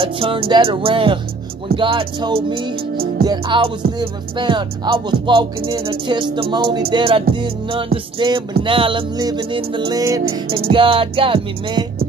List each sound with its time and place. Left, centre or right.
0.0 s music: right